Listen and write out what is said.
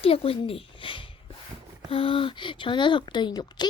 라고 했네. 아, 저 녀석들 욕쟁.